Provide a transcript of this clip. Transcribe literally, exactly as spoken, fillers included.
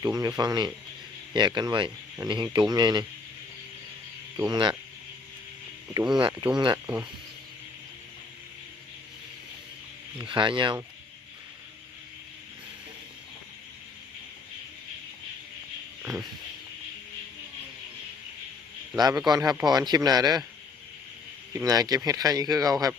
จุ่มอยู่ฝั่งนี้ แยกกันไว้ อันนี้แห่งจุ่มใหญ่นี่ จุ่มงะ จุ่มงะ จุ่มงะโอ้ ขายาว ลาไปก่อนครับพอกันคลิปหน้าเด้อ คลิปหน้าเก็บเห็ดไข่คือเก่าครับ